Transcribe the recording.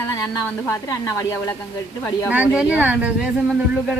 அண்ணா வந்து பார்த்துட்டு அண்ணா வடியா விளக்கம் கேட்டுட்டு வடியா நான் சொன்னேன், நான் சுரேசன் வந்து உள்ளுக்கு.